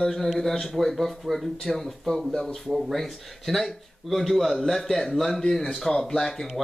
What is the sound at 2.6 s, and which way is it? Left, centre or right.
A man's voice, centre.